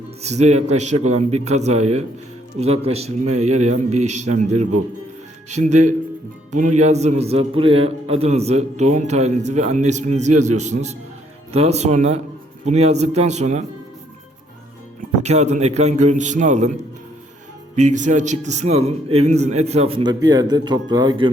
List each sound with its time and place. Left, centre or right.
0.2 s a man's voice: right
15.2 s a man's voice: right
17.7 s a man's voice: right